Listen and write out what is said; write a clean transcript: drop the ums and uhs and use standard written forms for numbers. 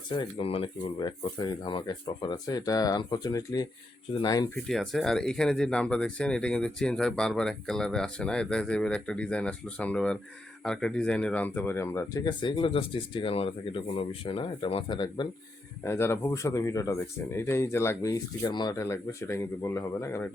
একদম মানে কি বলবো, এক কথায় ধামাকা একটা অফার আছে। এটা আনফরচুনেটলি শুধু 9 ফিটই আছে। আর এখানে যে নামটা দেখছেন এটা কিন্তু চেঞ্জ হয় বারবার, এক কালারে আসে না। এটা এবার একটা ডিজাইন আসলো, সামনে বার আরেকটা ডিজাইনের আনতে পারি আমরা, ঠিক আছে। এগুলো জাস্ট স্টিকার মারা থাকে, এটা কোনো বিষয় না, এটা মাথায় রাখবেন। যারা ভবিষ্যতে ভিডিওটা দেখছেন, এটাই যে লাগবে, এই স্টিকার মারাটাই লাগবে সেটা কিন্তু বললে হবে না, কারণ।